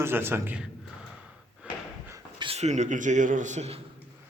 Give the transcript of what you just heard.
Özel sanki. Pis suyun döküleceği yer orası.